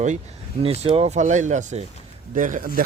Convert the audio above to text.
ওই নিচেও ফালাইল আছে।